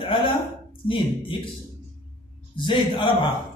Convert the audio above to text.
على 2 x زائد 4.